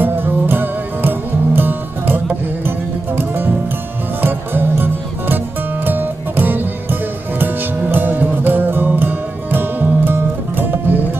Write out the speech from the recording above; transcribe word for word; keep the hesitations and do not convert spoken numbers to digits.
Дорогою он едет закат, великой речною дорогою он едет.